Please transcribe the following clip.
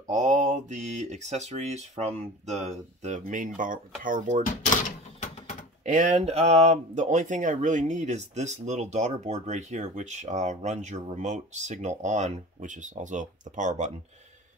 All the accessories from the main power board. And the only thing I really need is this little daughter board right here, which runs your remote signal on, which is also the power button.